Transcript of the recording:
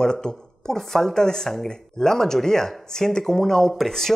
Muerto por falta de sangre. La mayoría siente como una opresión.